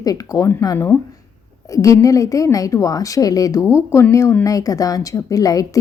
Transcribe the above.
పెట్టుకుంటున్నాను. గిన్నెలు అయితే నైట్ వాష్ చేయలేదు, కొన్ని ఉన్నాయి కదా అని చెప్పి లైట్.